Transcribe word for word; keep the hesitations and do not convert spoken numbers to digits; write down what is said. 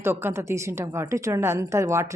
తొక్కంతా తీసింటాం కాబట్టి చూడండి, అంతా వాటర్.